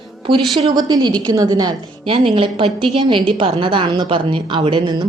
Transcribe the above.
പുരുഷരൂപത്തിൽ ഇരിക്കുന്നതിനാൽ ഞാൻ നിങ്ങളെ പറ്റിക്കാൻ വേണ്ടി പറഞ്ഞതാണെന്ന് പറഞ്ഞ് അവിടെ നിന്നും.